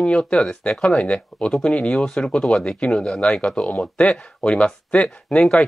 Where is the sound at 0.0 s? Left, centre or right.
Centre.